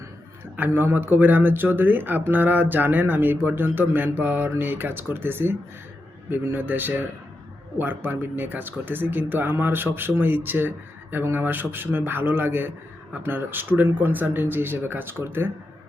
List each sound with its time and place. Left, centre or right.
0.5 s speech: right